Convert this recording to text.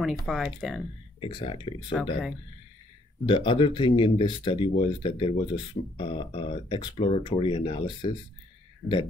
25 then. Exactly. So that the other thing in this study was that there was a exploratory analysis that